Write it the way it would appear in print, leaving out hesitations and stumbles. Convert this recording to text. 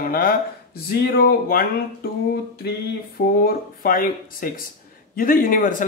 0 1 2 3 4 5 6 இது யூனிவர்சல்.